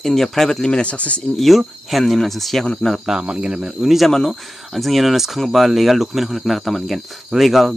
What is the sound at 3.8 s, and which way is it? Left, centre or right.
Speech, centre.